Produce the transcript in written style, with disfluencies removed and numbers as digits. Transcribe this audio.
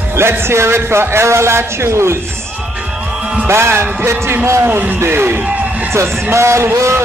Let's hear it for Errol Atchus. Band Petit Monde. It's a small world.